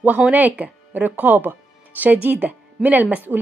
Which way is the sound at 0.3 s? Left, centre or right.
Right.